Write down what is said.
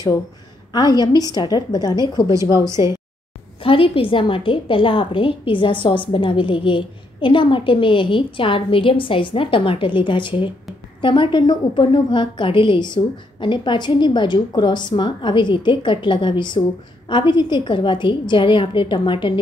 છો. આ yummy starter બધાને ખૂબ જ ભાવશે. ખારી પિઝા માટે પહેલાં આપણે પિઝા સોસ બનાવી લઈએ. એના માટે મેં અહીં 4 મીડિયમ સાઇઝના ટમાટર લીધા છે. ટમાટરનો ઉપરનો ભાગ કાઢી લઈશું અને પાછળની બાજુ ક્રોસમાં આવી રીતે કટ લગાવીશું. આવી રીતે કરવાથી જ્યારે આપણે ટમાટરને